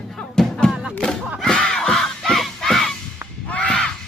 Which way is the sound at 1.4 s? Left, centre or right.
Centre.